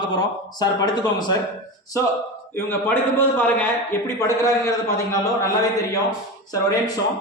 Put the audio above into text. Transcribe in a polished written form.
போகிறோம். Sir படுத்துக்கோங்க sir. So இவங்க படுக்கும்போது பாருங்க எப்படி படுக்கிறாங்கிறது பார்த்தீங்கன்னாலும் நல்லாவே தெரியும். சார் ஒரே நிமிஷம்.